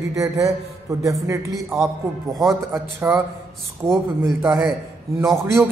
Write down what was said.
TET है तो definitely आपको बहुत अच्छा स्कोप मिलता है नौकरियों।